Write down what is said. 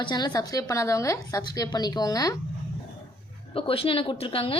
சேனலை சப்ஸ்கிரைப் பண்ணாதவங்க சப்ஸ்கிரைப் பண்ணிக்கோங்க. இப்போ கொஷின் என்ன கொடுத்துருக்காங்க?